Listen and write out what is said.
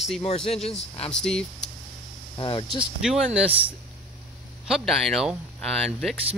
Steve Morris Engines. I'm Steve. Just doing this hub dyno on Vic.